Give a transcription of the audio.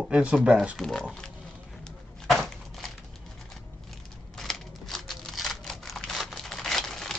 And some basketball.